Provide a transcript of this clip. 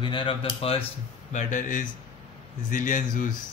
Winner of the first battle is Xillion Zeus.